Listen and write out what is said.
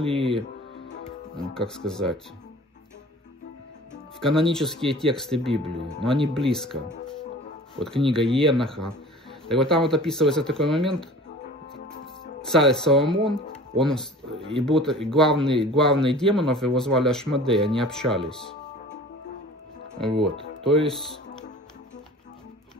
Как сказать, в канонические тексты Библии, но они близко. Вот книга Еноха. Так вот там вот описывается такой момент. Царь Соломон, он и был главный демонов, его звали Ашмодей, они общались. Вот, то есть.